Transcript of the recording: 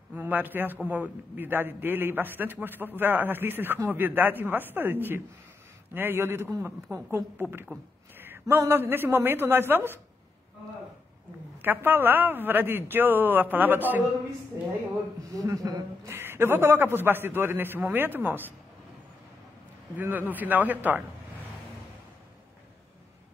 O Mário tem as comorbidades dele aí bastante, como se fosse a lista de comorbidade bastante. Né? E eu lido com o público. Bom, nesse momento nós vamos com a palavra de Joe, a palavra do Senhor. Eu vou colocar para os bastidores nesse momento, irmãos. No final eu retorno.